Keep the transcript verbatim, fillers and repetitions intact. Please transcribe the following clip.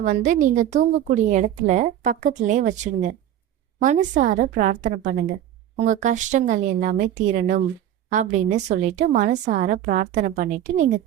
வந்து நீங்கள் தூங்கக்கூடிய இடத்துல பக்கத்துலேயே வச்சுடுங்க. மனசார பிரார்த்தனை பண்ணுங்க. உங்கள் கஷ்டங்கள் எல்லாமே தீரணும் அப்படின்னு சொல்லிட்டு மனசார பிரார்த்தனை பண்ணிட்டு நீங்கள்.